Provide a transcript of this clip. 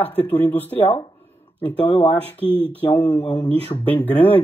Arquitetura industrial. Então eu acho que é um nicho bem grande.